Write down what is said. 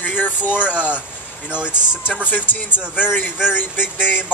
You're here for. You know, it's September 15th, it's a very, very big day in